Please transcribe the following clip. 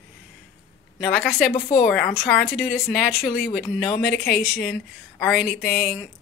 Now, like I said before, I'm trying to do this naturally with no medication or anything.